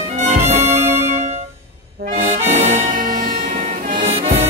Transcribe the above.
(no speech)